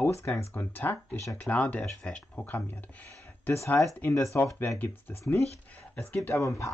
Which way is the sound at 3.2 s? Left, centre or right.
Left.